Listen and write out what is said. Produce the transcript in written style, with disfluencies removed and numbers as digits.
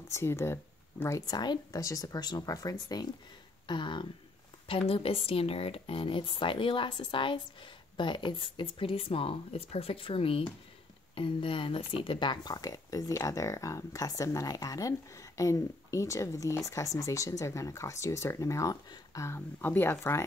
to the right side. That's just a personal preference thing. Pen loop is standard and it's slightly elasticized, but it's pretty small. It's perfect for me. And then let's see, the back pocket is the other custom that I added. And each of these customizations are going to cost you a certain amount. I'll be upfront.